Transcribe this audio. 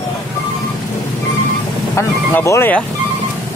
Kan nggak boleh ya.